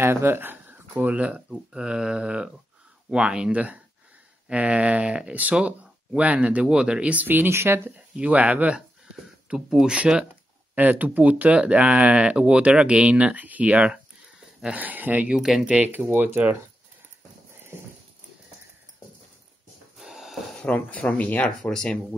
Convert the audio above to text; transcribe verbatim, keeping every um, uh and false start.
Have called uh, wind. Uh, so when the water is finished, you have to push uh, to put uh, water again here. Uh, you can take water from from here, for example.